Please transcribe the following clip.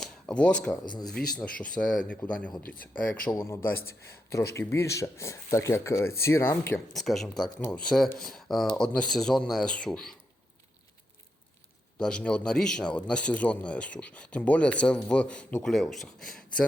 Воска, звісно, що це нікуди не годиться. А якщо воно дасть трошки більше, так як ці рамки, скажімо так, ну, це односезонна суш. Навіть не однорічна, а односезонна суш. Тим більше це в нуклеусах. Це